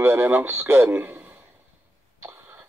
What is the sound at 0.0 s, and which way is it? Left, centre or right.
Speech, right.